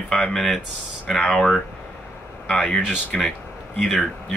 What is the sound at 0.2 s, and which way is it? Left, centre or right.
Speech, centre.